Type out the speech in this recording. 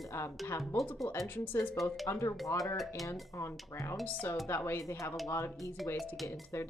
Have multiple entrances both underwater and on ground, so that way they have a lot of easy ways to get into their